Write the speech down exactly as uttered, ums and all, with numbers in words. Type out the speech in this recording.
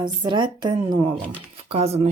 З ретинолом. Вказано,